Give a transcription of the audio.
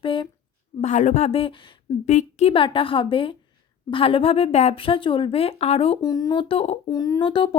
ভালোভাবে বিক্রি বাটা হবে, ভালোভাবে ব্যবসা চলবে, আরও উন্নত উন্নত।